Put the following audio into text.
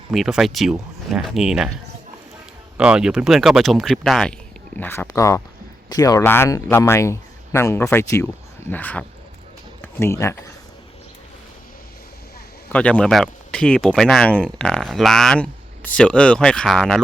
มีรถไฟจิ๋วนะนี่นะ ก็เดี๋ยวเพื่อนๆก็ไปชมคลิปได้นะครับ ก็เที่ยวร้านละไมนั่งรถไฟจิ๋วนะครับ นี่นะ ก็จะเหมือนแบบที่ผมไปนั่งร้านเซลเออร์ห้อยขานะ